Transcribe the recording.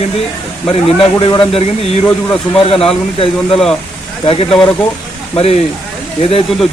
మరి నిన్న కూడా ఇవ్వడం జరిగింది. ఈ రోజు కూడా సుమారుగా 400 నుంచి 500 ప్యాకెట్ల వరకు మరి ఏదైతుందో.